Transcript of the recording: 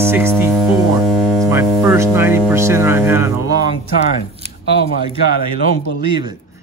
64. It's my first 90%er I've had in a long time. Oh my God, I don't believe it.